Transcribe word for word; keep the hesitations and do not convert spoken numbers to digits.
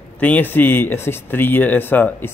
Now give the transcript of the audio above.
Tem esse, essa estria, essa, esse